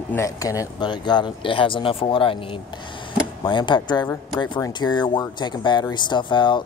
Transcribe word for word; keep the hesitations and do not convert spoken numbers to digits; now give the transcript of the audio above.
neck in it, but it got it has enough for what I need. My impact driver, great for interior work, taking battery stuff out.